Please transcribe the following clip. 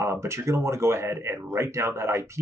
But you're going to want to go ahead and write down that IP